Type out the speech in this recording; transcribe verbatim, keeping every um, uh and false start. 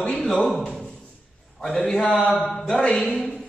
Wind load. And then we have the rain.